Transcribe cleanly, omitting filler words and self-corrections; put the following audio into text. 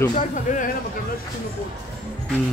شايفه جينا هنا ما كناش كنا.